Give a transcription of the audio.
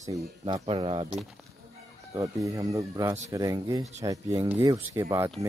से उठना पड़ रहा अभी। तो अभी हम लोग ब्रश करेंगे, चाय पियेंगे, उसके बाद में।